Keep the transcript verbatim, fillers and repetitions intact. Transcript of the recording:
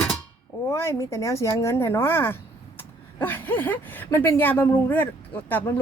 โอ้ย มีแต่แนวเสียเงินแท้เนาะ มันเป็นยาบำรุงเลือดกับบำรุง